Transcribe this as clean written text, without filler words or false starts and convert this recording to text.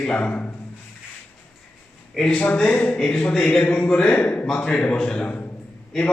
লিখলাম, এটির সাথে এটা গুণ করে মাত্র এটা বসালাম। এবার।